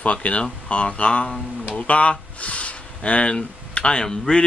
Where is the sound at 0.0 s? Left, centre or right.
Left.